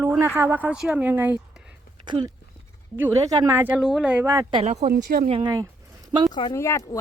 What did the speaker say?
รู้นะคะว่าเขาเชื่อมยังไง คือ อยู่ด้วยกันมาจะรู้เลยว่าแต่ละคนเชื่อมยังไงบางขออนุญาตอวด